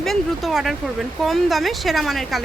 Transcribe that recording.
দ্রুত অর্ডার করবেন, কম দামে সেরা মানের কালেকশন।